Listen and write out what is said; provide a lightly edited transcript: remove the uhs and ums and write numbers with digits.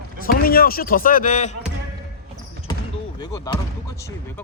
성민이 형 슛 더 쏴야 돼. 근데 저분도 외곽 나랑 똑같이 외곽.